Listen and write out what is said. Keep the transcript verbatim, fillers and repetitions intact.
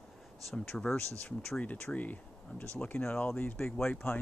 Some traverses from tree to tree. I'm just looking at all these big white pines.